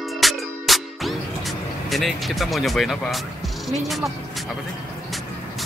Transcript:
Ini kita mau nyobain apa? Mie nyemek. Apa sih?